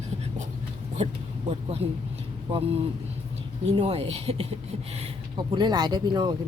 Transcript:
อวดความมีน้อย ขอบคุณหลายๆเด้อพี่น้องที่